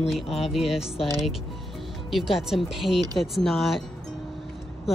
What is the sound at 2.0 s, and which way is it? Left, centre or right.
Speech, centre.